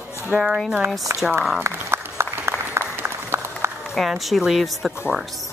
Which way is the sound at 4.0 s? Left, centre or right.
Centre.